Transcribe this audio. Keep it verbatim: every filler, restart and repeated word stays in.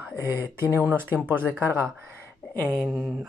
Eh, tiene unos tiempos de carga en